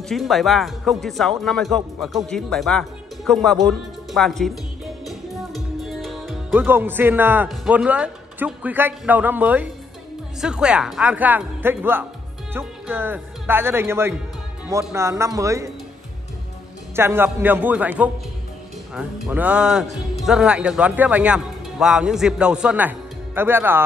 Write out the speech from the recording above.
973 096 520 và 0973 034 39. Cuối cùng xin một nữa chúc quý khách đầu năm mới sức khỏe, an khang, thịnh vượng. Chúc đại gia đình nhà mình một năm mới tràn ngập niềm vui và hạnh phúc. Một nữa rất hân hạnh được đón tiếp anh em vào những dịp đầu xuân này, đặc biệt ở.